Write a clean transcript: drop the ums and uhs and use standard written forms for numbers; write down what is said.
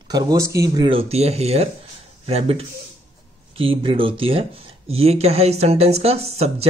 खरगोश की ब्रीड होती है, हेयर रैबिट की ब्रीड होती है। ये क्या है इस सेंटेंस का? सब्जेक्ट।